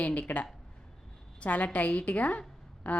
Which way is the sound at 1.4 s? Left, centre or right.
Left.